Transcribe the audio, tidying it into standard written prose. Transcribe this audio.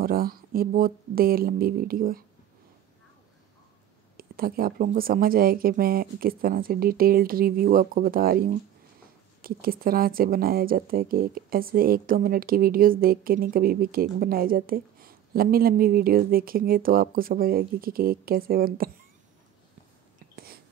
रहा, ये बहुत देर लंबी वीडियो है, ताकि आप लोगों को समझ आए कि मैं किस तरह से डिटेल्ड रिव्यू आपको बता रही हूँ कि किस तरह से बनाया जाता है केक। ऐसे 1-2 मिनट की वीडियोस देख के नहीं कभी भी केक बनाए जाते, लंबी लंबी वीडियोस देखेंगे तो आपको समझ आएगी कि केक कैसे बनता है।